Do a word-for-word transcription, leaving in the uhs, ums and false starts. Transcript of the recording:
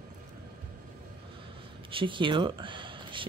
She cute. She